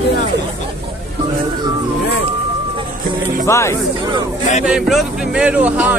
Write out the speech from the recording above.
Vai! Lembrou do primeiro round.